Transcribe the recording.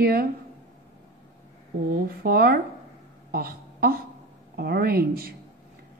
Here. O for orange.